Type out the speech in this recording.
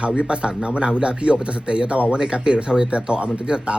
Vippasannamanāvilā. Bhiyyo pañcasate ñatvā, vane kāpilavatthave, tato āmantayi satthā,